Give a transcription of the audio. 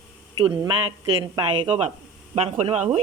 จุ่นมากเกินไปก็แบบบางคนว่าเฮ้ย